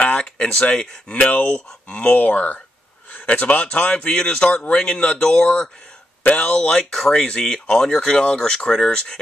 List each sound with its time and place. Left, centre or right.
0.2 s speech: centre
1.3 s speech: left
1.7 s speech: left
2.1 s speech: left
6.2 s speech: left
6.5 s speech: centre